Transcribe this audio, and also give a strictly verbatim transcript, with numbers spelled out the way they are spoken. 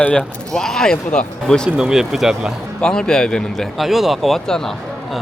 와, 예쁘다. 머신 너무 예쁘지 않나? 빵을 빼야 되는데. 아, 요도 아까 왔잖아.